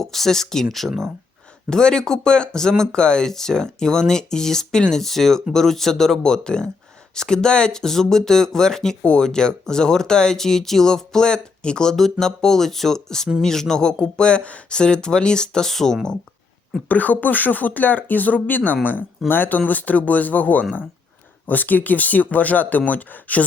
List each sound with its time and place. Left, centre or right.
0.0 s speech: centre
1.7 s speech: centre
16.9 s speech: left